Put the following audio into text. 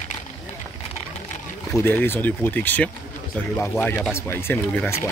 Pou des raisons de protection. Donk yo pa vwayaje a paspò ayisyen, men yo gen paspò.